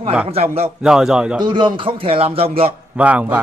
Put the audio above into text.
Không phải là con rồng đâu. Rồi rồi rồi. Từ đường không thể làm rồng được. Vâng vâng.